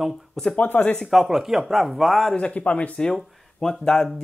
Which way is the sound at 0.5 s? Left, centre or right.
Left.